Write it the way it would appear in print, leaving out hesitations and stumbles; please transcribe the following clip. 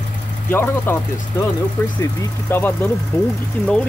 E a hora que eu tava testando, eu percebi que tava dando bug e não